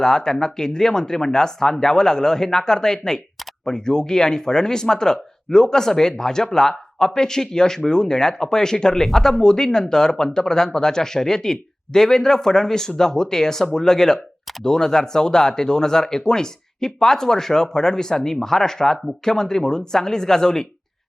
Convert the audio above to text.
त्यांना केंद्रीय मंत्रिमंडळात स्थान द्यावं लागलं हे नाकारता येत नाही. पण योगी आणि फडणवीस मात्र लोकसभेत भाजपला अपेक्षित यश मिळवून देण्यात अपयशी ठरले. आता मोदींनंतर पंतप्रधान पदाच्या शर्यतीत देवेंद्र फडणवीस सुद्धा होते असं बोललं गेलं. 2014 ते 2019 ही 5 वर्ष फडणवीसांनी महाराष्ट्रात मुख्यमंत्री म्हणून चांगलीच गाजवली.